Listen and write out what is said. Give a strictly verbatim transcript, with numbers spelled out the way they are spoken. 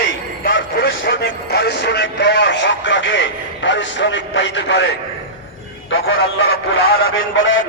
তার পরিশ্রমিক পারিশ্রমিক পাওয়ার হক রাখে, পারিশ্রমিক পাইতে পারে। তখন আল্লাহ রাব্বুল আলামিন বলেন।